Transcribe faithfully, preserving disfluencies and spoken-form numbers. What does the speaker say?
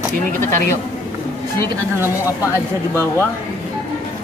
Sini kita cari yuk. Sini kita udah nemu apa aja di bawah.